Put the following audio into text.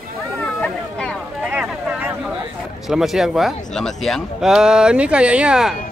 Selamat siang, Pak. Selamat siang. Ini kayaknya